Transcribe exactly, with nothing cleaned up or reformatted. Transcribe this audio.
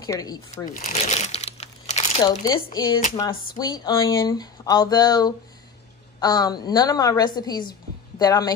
Care to eat fruit, really. So this is my sweet onion. Although um, none of my recipes that I make